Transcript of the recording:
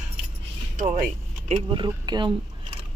तो भाई एक बार रुक के हम।